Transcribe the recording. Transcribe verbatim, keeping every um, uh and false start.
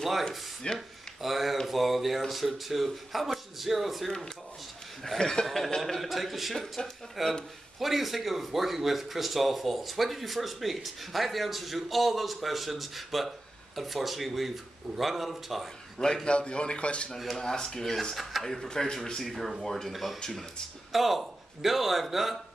Life. Yeah. I have uh, the answer to how much did Zero Theorem cost? And how long did it take to shoot? And what do you think of working with Christoph Waltz? When did you first meet? I have the answer to all those questions, but unfortunately we've run out of time. Right now, the only question I'm going to ask you is, are you prepared to receive your award in about two minutes? Oh, no, I've not.